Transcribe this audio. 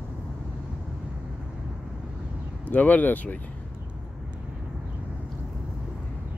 जबरदस्त भाई।